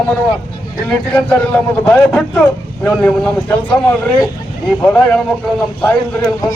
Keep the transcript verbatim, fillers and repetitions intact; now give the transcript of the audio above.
ನಮ್ಮನ್ನು ಇಲ್ಲಿ ಇಟ್ಕೊಂತಾರಿಲ್ಲ ಅನ್ನೋದು ಭಯ ಬಿಟ್ಟು ನೀವು ನೀವು ನಮ್ಮ ಕೆಲಸ ಮಾಡ್ರಿ. ಈ ಬಡ ಹೆಣ್ಮಕ್ಳು, ನಮ್ಮ ತಾಯಿಂದ್ರ ಏನ್ ಬಂದು.